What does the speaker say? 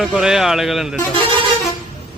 കുറേ ആളുകളുണ്ട് കേട്ടോ.